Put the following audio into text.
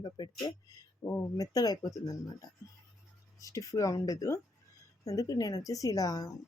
పెడితే మెత్తగా అయిపోతుంది అనమాట, స్టిఫ్గా ఉండదు. అందుకు నేను వచ్చేసి ఇలా.